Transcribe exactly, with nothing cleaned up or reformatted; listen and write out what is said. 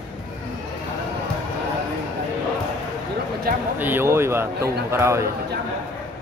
អាយយបាទទូមកក្រោយ។